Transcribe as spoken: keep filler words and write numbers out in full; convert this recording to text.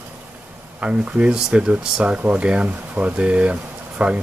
I increase the duty cycle again for the firing.